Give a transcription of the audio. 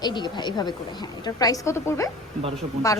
এইদিকে ভাই, এইভাবে করে। হ্যাঁ, এটার প্রাইস কত পড়বে? 1250।